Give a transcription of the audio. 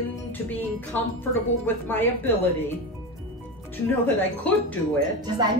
To being comfortable with my ability to know that I could do it. Just like.